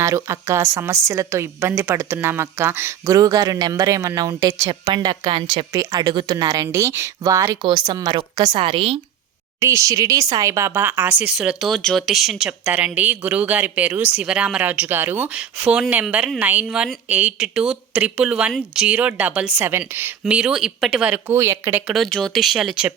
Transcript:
అక్క, సమస్యలతో ఇబ్బంది పడుతున్నామక్క, గురువుగారు నెంబర్ ఏమన్నా ఉంటే చెప్పండి అక్క అని చెప్పి అడుగుతున్నారండి. వారి కోసం మరొక్కసారి శ్రీ షిరిడి సాయిబాబా ఆశీస్సులతో జ్యోతిష్యం చెప్తారండి. గురువుగారి పేరు శివరామరాజు గారు. Phone number 9182111077. మీరు ఇప్పటి వరకు ఎక్కడెక్కడో జ్యోతిష్యాలు